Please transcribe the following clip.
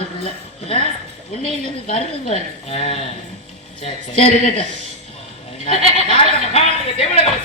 உன்னை நம்பி வருது பாரு. சரி சரி. சரி, இருக்கட்டும். நாரத மகாமுனி தேவலோக.